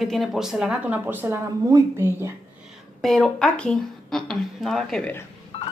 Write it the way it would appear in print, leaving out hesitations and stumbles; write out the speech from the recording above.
Que tiene porcelanato, una porcelana muy bella. Pero aquí, nada que ver.